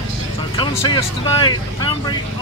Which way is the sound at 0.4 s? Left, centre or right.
Centre.